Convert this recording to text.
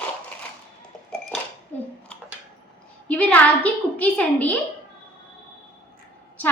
ఇవి రాగి కుకీస్ అండి.